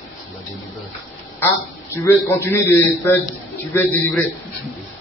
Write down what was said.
La délivrance. Ah, tu veux continuer de faire, tu veux délivrer.